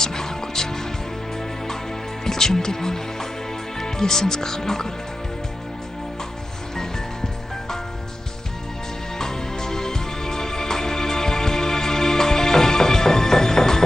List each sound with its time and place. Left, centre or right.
0.0 s music: centre
2.2 s speech: centre
9.2 s music: centre